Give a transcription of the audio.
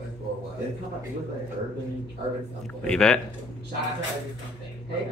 Leave it. Shout out to Urban something.